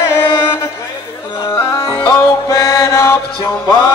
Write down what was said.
Open up your mind.